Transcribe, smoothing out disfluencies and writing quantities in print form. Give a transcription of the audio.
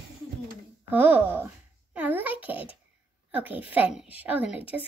Oh, I like it. Okay, finish. I'm gonna just